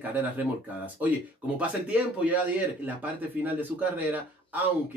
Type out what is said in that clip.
Carreras remolcadas. Oye, como pasa el tiempo, ya Yadier, la parte final de su carrera, aunque